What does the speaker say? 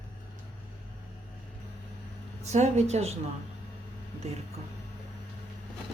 Це витяжна дирка.